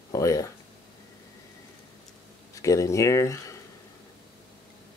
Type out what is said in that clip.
Oh yeah. Let's get in here.